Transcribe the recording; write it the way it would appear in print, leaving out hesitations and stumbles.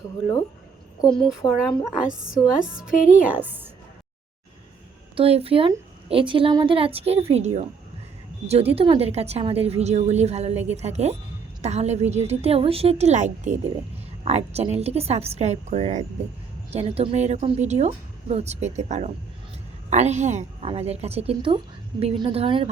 হলো কোমোফরাম আসুয়াস ফেরিয়াস। তো এভরিওয়ান, এই ছিল আমাদের আজকের ভিডিও। যদি তোমাদের কাছে আমাদের ভিডিওগুলি ভালো লেগে থাকে তাহলে ভিডিওটিতে অবশ্যই একটি লাইক দিয়ে দেবে আর চ্যানেলটিকে সাবস্ক্রাইব করে রাখবে, যেন তোমরা এরকম ভিডিও রোজ পেতে পারো। আর হ্যাঁ, আমাদের কাছে কিন্তু বিভিন্ন ধরনের।